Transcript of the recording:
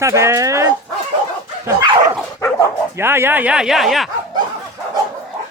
벨. 자. 야, 야, 야, 야, 야.